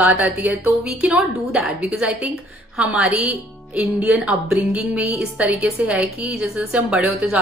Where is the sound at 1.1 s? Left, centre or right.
Centre; by 6.2 s right.